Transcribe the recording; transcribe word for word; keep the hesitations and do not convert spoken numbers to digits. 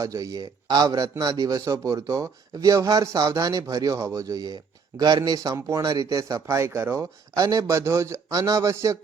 જોઈએ. આ વ્રતના દિવસો પૂરતો વ્યવહાર સાવધાની ભર્યો હોવો જોઈએ. ઘરની સંપૂર્ણ રીતે સફાઈ કરો અને બધો જ અનાવશ્યક.